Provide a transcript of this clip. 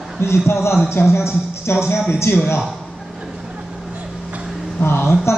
你是透早是招请袂少的哦。啊，等。